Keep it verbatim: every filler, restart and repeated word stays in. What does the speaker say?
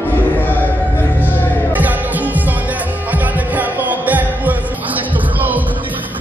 I got the hoops on that. I got the cap on backwards. I let the flow.